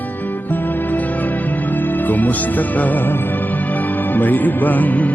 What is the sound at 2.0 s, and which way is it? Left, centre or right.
Music, left.